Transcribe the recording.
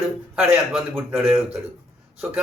ఆడే ఎంతమంది పుట్టినాడు అవుతాడు. సో.